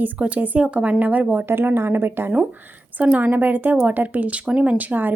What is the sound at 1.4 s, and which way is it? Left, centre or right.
A woman's voice, right.